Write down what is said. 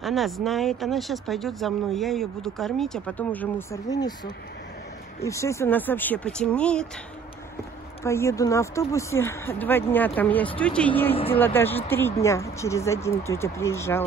Она знает, она сейчас пойдет за мной. Я ее буду кормить, а потом уже мусор вынесу. И в 6 у нас вообще потемнеет. Поеду на автобусе. 2 дня там я с тетей ездила, даже 3 дня через один тетя приезжала.